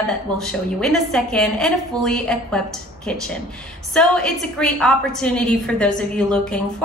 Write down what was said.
That we'll show you in a second, and a fully equipped kitchen. So it's a great opportunity for those of you looking for